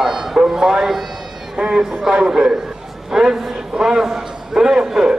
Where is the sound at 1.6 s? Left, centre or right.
Right.